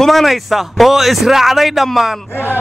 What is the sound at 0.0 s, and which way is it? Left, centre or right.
Speech, centre.